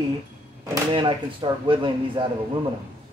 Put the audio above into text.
And then I can start whittling these out of aluminum.